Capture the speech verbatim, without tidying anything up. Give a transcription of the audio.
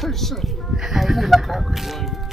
Sir.